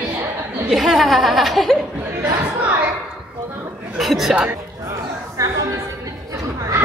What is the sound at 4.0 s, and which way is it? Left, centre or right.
Speech, centre.